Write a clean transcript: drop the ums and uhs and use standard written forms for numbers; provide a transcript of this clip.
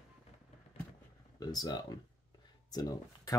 There's that one. It's in a